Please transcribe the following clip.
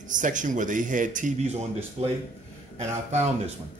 Section where they had TVs on display, and I found this one.